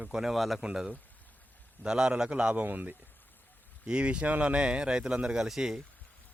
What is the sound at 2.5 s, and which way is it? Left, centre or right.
Speech, right.